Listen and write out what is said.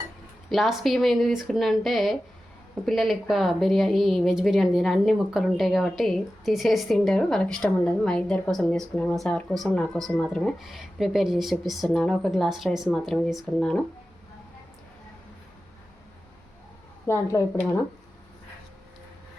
Glass బియ్యం ఎందుకు తీసుకున్నా అంటే పిల్లలు ఎక్కువ బిర్యానీ, ఈ వెజ్ బిర్యానీ తిన అన్ని ముక్కలు ఉంటాయి కాబట్టి తీసేసి తింటారు, వాళ్ళకి ఇష్టం ఉండదు. మా ఇద్దరి కోసం తీసుకున్నాను, మా సార్ కోసం నా కోసం మాత్రమే ప్రిపేర్ చేసి చూపిస్తున్నాను. ఒక గ్లాస్ రైస్ మాత్రమే తీసుకున్నాను. దాంట్లో ఇప్పుడు మనం